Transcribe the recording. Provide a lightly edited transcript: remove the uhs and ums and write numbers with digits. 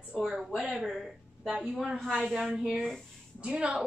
Or whatever that you want to hide down here, do not